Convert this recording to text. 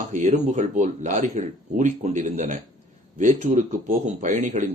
எறும்புகள் போல் லாரிகள் ஊறிக்கொண்டிருந்தன. வேற்றூருக்கு போகும் பயணிகளின்